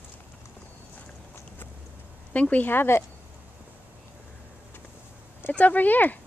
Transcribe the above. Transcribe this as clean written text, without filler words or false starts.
I think we have it. It's over here.